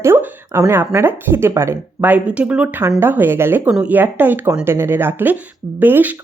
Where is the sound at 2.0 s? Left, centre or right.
Centre.